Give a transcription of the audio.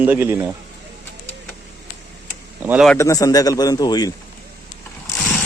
गेली ना, मला वाटत नाही संध्याकाळपर्यंत होईल.